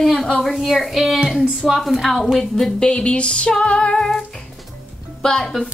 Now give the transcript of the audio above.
Him over here and swap him out with the baby shark. But